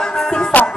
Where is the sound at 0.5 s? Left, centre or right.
Left.